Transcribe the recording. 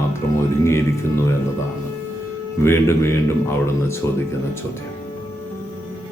മാത്രം ഒരുങ്ങിയിരിക്കുന്നു എന്നതാണ് വീണ്ടും വീണ്ടും അവിടുന്ന് ചോദിക്കുന്ന ചോദ്യം.